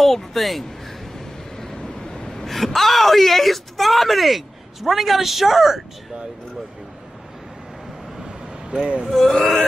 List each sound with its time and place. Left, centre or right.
0.0 s speech: centre
1.1 s vehicle: centre
1.8 s vehicle: left
2.4 s speech: centre
8.2 s vehicle: right
8.8 s speech: right
9.3 s a sound: left